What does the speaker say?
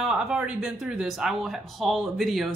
I've already been through this. I will have haul videos.